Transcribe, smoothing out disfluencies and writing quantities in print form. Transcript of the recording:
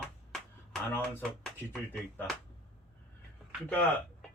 아나운서 기질도 있다. 그러니까.